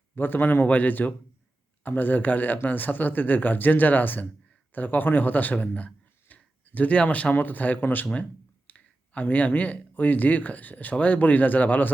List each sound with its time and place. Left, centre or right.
0.2 s a man's voice: left
8.1 s speech: left